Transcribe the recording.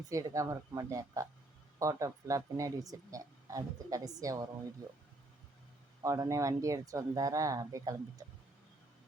எடுக்காமல் இருக்க மாட்டேன் அக்கா. ஃபோட்டோ ஃபுல்லாக பின்னாடி வச்சுருக்கேன். அடுத்து கடைசியாக வரும் வீடியோ. உடனே வண்டி எடுத்துகிட்டு வந்தாரா, அப்படியே கிளம்பிட்டோம்.